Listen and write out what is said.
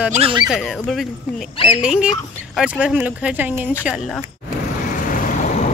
अभी हम लोग ऊबर लेंगे और उसके बाद हम लोग घर जाएंगे इंशाल्लाह।